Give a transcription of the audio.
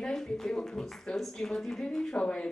পেতে অভ্যস্ত, শ্রীমতীদেরই সবাই।